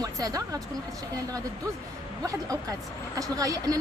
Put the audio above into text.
المعتادة، غتكون واحد الشاحنة اللي غادا تدوز بواحد الأوقات، لحقاش الغاية اننا.